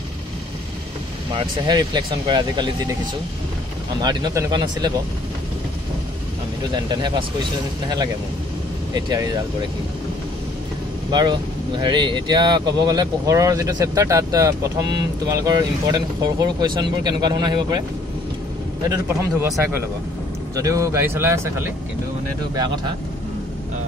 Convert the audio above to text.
মাৰ্কছেহে reflection কৰে আজিকালি যি দেখিছোঁ। আমাৰ দিনত তেনেকুৱা নাছিলে বাৰু, আমিতো যেন তেনেহে পাছ কৰিছিলোঁ নিচিনাহে লাগে মোৰ এতিয়া ৰিজাল্টবোৰ দেখি। বাৰু হেৰি, এতিয়া ক'ব গ'লে পোহৰৰ যিটো চেপ্টাৰ, তাত প্ৰথম তোমালোকৰ ইম্পৰ্টেণ্ট সৰু সৰু কুৱেশ্যনবোৰ কেনেকুৱা ধৰণৰ আহিব পাৰে, সেইটোতো প্ৰথম ধ্ৰুৱ চাই কৈ ল'ব। যদিও গাড়ী চলাই আছে খালি, কিন্তু মানে এইটো বেয়া কথা।